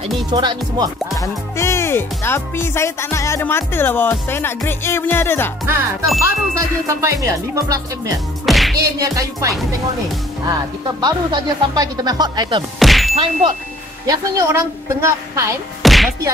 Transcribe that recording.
Ini corak ni semua. Cantik. Tapi saya tak nak yang ada mata lah, bos. Saya nak grade A punya, ada tak? Ha, kita baru saja sampai ni 15 M ni. Grade A punya kayu pine. Kita tengok ni. Ha, kita baru saja sampai kita punya hot item. Pine board. Biasanya orang tengah pine mesti